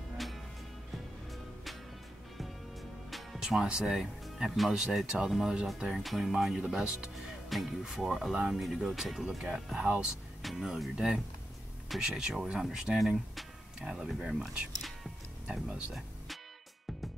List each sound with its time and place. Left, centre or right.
3.1 s speech: centre
9.8 s speech: centre
10.4 s speech: centre